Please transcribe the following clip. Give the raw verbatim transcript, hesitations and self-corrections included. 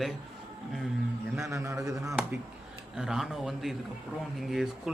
என்னென்ன நடக்குதுன்னா, பிக் ராணுவ வந்து இதுக்கப்புறம் நீங்கள் ஸ்கூல்.